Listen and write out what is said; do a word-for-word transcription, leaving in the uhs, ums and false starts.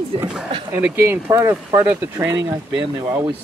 And again, part of part of the training I've been, they always.